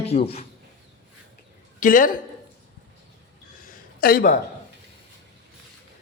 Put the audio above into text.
Cube. Clear? এইবার।